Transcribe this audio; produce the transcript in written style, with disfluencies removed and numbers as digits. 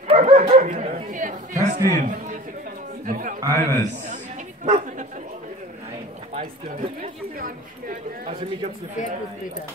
Kerstin mit Iris. Beißt ja nicht. Also mich hat's nicht. Sehr gut, Peter.